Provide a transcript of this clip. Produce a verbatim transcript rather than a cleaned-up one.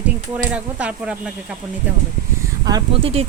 করে রাখবো, তারপর আপনাকে কাপড় নিতে হবে। আর প্রতিটি।